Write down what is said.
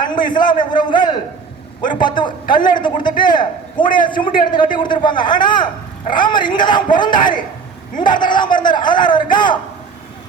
அன்பு இஸ்லாமிய உறவுகள் ஒரு 10 கல் எடுத்து கொடுத்துட்டு கூடிய சிமெண்ட் எடுத்து கட்டி கொடுத்துருப்பாங்க. ஆனா ராமர் இங்க தான் பிறந்தாரு, இந்த இடத்துல தான் பிறந்தாரு. ஆதாரம் இருக்கா?